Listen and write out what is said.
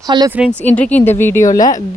hello friends, இன்றைக்கு இந்த வீடியோவில்